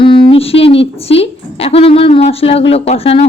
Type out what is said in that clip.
মিশিয়ে নিচ্ছি। এখন আমার মশলাগুলো কষানো।